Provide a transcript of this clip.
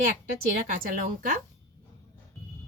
একটা চেরা কাঁচা লঙ্কা।